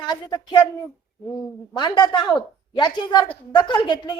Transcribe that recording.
आज इथं खेद मांडत आहोत, याची जर दखल घेतली.